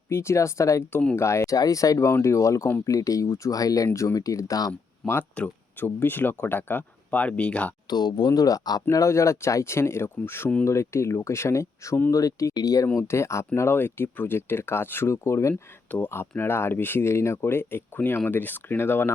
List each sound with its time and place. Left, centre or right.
0.1 s speech: left
5.0 s speech: centre
5.4 s speech: left
7.9 s speech: left
8.3 s speech: left
13.0 s speech: left
15.9 s speech: centre
16.4 s speech: left